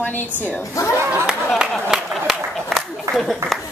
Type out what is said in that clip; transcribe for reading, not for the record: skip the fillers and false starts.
22.